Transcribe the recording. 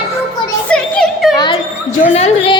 আর zonal.